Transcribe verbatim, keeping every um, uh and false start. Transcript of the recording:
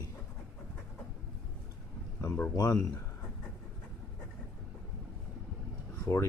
Number one. forty.